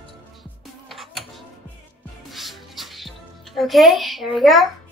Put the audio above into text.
Okay, here we go.